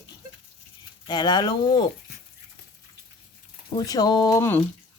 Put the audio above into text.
แต่ละลูก ผู้ชม